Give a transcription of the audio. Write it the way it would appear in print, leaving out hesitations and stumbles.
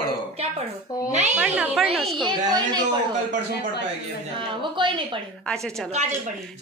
क्या पढ़ो? नहीं पढ़ना, पढ़ना उसको। ये कोई नहीं पढ़ो। कल परसों पढ़ पाएगी। हाँ, वो कोई नहीं पढ़ेगा। अच्छा चलो, काजल पढ़ेगी।